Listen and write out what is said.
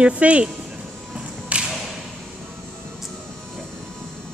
Your feet.